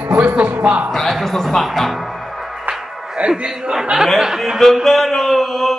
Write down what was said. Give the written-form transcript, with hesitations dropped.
Questo spacca, questo spacca. Eddie Dondero.